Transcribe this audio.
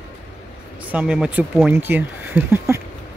Самі мацюпоньки.